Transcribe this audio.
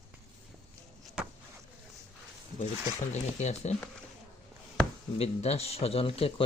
বইয়ের পেছন দিকে কি আছে? বিদ্যা স্বজনকে।